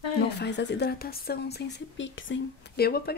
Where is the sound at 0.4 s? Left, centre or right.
Left.